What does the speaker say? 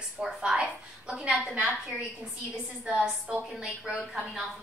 645. Looking at the map here, you can see this is the Spokin Lake Road coming off of